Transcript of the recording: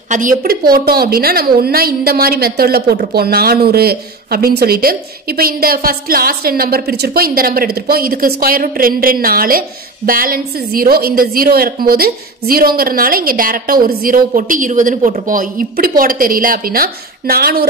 அது எப்படி போட்டோம் அப்படின்னா நம்ம ஒன்னா இந்த மாதிரி மெத்தட்ல போட்டிருப்போம் 400 அப்படின்னு சொல்லிட்டு. இப்போ இந்த ஃபர்ஸ்ட் லாஸ்ட் ரெண்டு நம்பர் பிரிச்சிருப்போம், இந்த நம்பர் எடுத்திருப்போம். இதுக்கு square root 2 2 4, balance 0. இந்த 0 இருக்கும்போது 0ங்கிறதுனால இங்க டைரக்டா ஒரு 0 போட்டு 20ன்னு போட்டிருப்போம். இப்படி போட தெரியல அப்படின்னா 400.